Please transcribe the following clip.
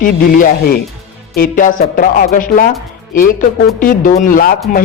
दिली आहे. येत्या 17 ऑगस्टला 1 कोटी 2 लाख.